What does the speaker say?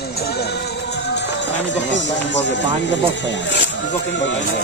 पानी त बग्छ यहाँ।